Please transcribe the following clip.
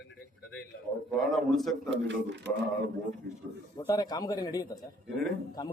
ಅವ್ರ ಪ್ರಾಣ ಉಳಿಸಕ್ ನಾನು ಇರೋದು, ಪ್ರಾಣ ಹಾಳು ಹೋಗಕ್ ಇಷ್ಟ. ಒಟ್ಟಾರೆ ಕಾಮಗಾರಿ ನಡೆಯುತ್ತಾ ಸರ್? ಏನ್ ಹೇಳಿ?